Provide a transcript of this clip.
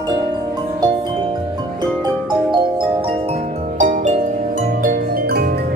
(no speech)